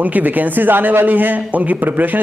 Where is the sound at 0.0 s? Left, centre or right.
Right.